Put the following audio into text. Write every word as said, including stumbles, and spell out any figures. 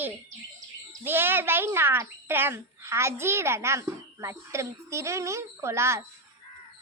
வேர்வை நாற்றம், அஜீரணம் மற்றும் சிறுநீர் கோளாறு.